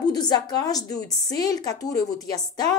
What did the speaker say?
Буду за каждую цель, которую вот я ставлю,